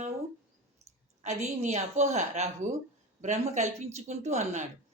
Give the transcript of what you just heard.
అది నీ అపోహ రాహు, బ్రహ్మ కల్పించుకుంటూ అన్నాడు.